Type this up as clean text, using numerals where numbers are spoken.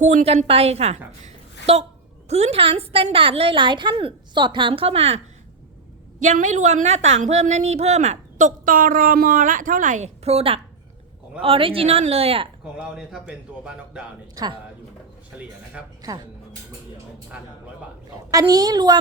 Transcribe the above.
คูณกันไปค่ะ ครับ ตกพื้นฐาน standard เลยหลายท่านสอบถามเข้ามา ยังไม่รวมหน้าต่างเพิ่มนะนี่เพิ่มอ่ะ ตกตรมละเท่าไหร่ Product ของเรา Original เลยอ่ะ ของเราเนี่ยถ้าเป็นตัวบ้านน็อกดาวน์เนี่ย ค่ะ จะอยู่เฉลี่ยนะครับ ค่ะ 11,600 บาทต่อ อันนี้รวม